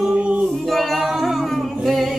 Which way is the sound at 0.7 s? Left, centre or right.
Centre.